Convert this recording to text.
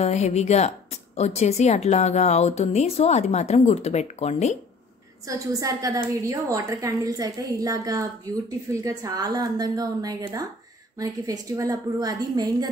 హెవీగా వచ్చేసి అట్లాగా అవుతుంది. సో అది మాత్రం గుర్తుపెట్టుకోండి. సో చూసారు కదా video, water candles అయితే ఇలాగా బ్యూటిఫుల్గా చాలా అందంగా ఉన్నాయి కదా మనకి ఫెస్టివల్ అప్పుడు. అది మెయిన్గా.